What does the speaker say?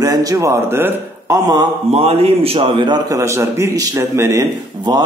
Öğrenci vardır. Ama mali müşavir arkadaşlar bir işletmenin